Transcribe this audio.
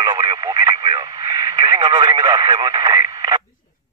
모빌이고요. 교신 감사드립니다. 73.